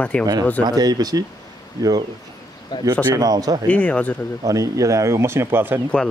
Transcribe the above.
माथि आउँछ। हजुर। माथि आएपछि यो ट्रेमा आउँछ। ए हजुर हजुर। अनि यहाँ यो मसिनो प्वाल छ नि,